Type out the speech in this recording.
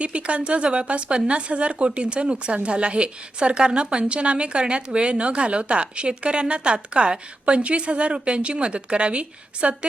पिकांचं जवळपास 50,000 कोटींचं नुकसान झालं आहे. सरकारनं पंचनामे करण्यात वेळ न घालवता शेतकऱ्यांना तात्काळ 25,000 रुपयांची मदत करावी. सत्ते.